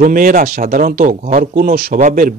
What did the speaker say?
মেয়েরা সাধারণত ঘরকুনো স্বভাবের।